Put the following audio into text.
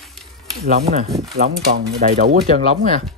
Lóng nè, lóng còn đầy đủ hết trơn lóng nha.